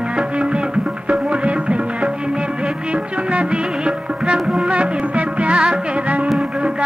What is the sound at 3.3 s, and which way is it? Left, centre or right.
Music, right.